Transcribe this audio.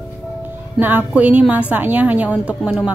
Nah, aku ini masaknya hanya untuk menu